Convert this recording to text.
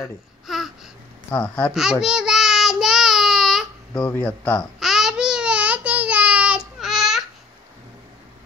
Happy birthday Dovi అత్త. Happy birthday.